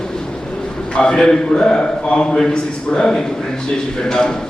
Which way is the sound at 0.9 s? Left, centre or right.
Left.